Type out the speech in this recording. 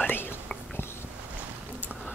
Buddy.